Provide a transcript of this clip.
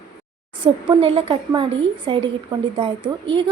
ಸೊಪ್ಪನ್ನೆಲ್ಲ cut ಮಾಡಿ ಸೈಡಿಗೆ ಇಟ್ಕೊಂಡಿದ್ದಾಯಿತು. ಈಗ.